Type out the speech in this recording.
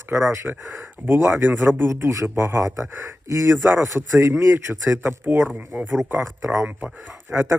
Раші була, він зробив дуже багато. І зараз оцей меч, оцей топор в руках Трампа. А так.